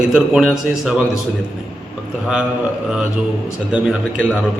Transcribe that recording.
इतर कोणाचाही सहभाग दिसून येत नाही. फक्त हा जो सध्या मी अटक केलेला आरोपी.